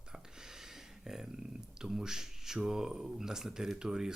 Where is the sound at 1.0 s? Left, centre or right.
Centre.